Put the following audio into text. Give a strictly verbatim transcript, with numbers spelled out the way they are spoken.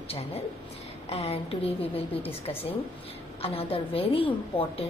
Channel, and today we will be discussing another very important.